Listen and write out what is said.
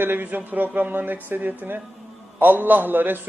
Televizyon programlarının ekseriyetini Allah'la Resul.